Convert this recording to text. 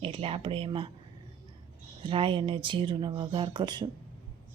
એટલે આપણે એમાં રાઈ અને જીરુંનો વઘાર કરશું.